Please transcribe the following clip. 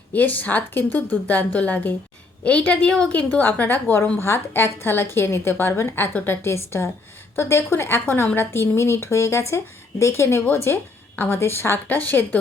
এর স্বাদ কিন্তু দুর্দান্ত লাগে। এইটা দিয়েও কিন্তু আপনারা গরম ভাত এক থালা খেয়ে নিতে পারবেন, এতটা টেস্ট হয়। তো দেখুন এখন আমরা 3 মিনিট হয়ে গেছে, দেখে নেব যে আমাদের শাকটা সেদ্ধ।